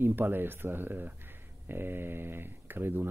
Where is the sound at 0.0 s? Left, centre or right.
Right.